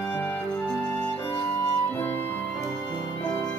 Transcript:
(no speech)